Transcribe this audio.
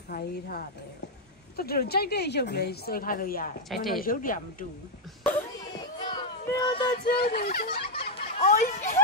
ဘာရေးထားတယ်တော်တော်ကြိုက်တဲ့ရုပ်လေးဆွဲခိုင်းလို့ရတယ် ကြိုက်တဲ့ ရုပ်တရားမတူဘူး။နေတော့ကျတယ်။အော်။